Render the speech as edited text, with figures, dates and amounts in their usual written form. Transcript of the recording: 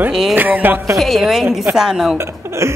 Wamwakeye wengi sana huko.